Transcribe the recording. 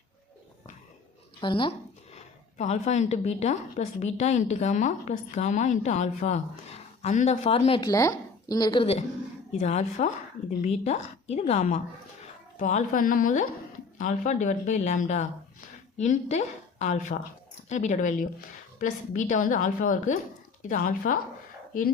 பாருங்கள், இப்போ alpha into beta plus beta into gamma plus gamma into alpha. அந்த ஃபார்மேட்டில் இங்கே இருக்கிறது இது ஆல்ஃபா, இது பீட்டா, இது காமா. இப்போ ஆல்ஃபா என்னும் போது alpha divide by lambda into alpha பீட்டாவோட value, plus beta வந்து ஆல்ஃபாவாக இருக்குது, இது ஆல்ஃபா.